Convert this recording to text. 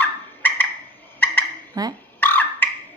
ହେଁ?